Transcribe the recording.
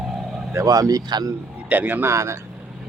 แต่ว่ามีคันอีแตนข้างหน้านะ